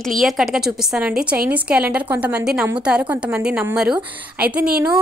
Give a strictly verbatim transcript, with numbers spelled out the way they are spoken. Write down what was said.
Clear కట్గా చూపిస్తానండి. Chinese calendar కొంతమంది నమ్ముతారు, కొంతమంది నమ్మరు. అయితే నేను